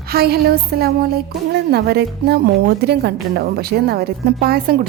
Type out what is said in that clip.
Hi, hello, അസ്സലാമു അലൈക്കും. നിങ്ങൾ നവരത്ന മോതിരം കണ്ടിട്ടുണ്ടാവും, പക്ഷേ നവരത്ന പായസം.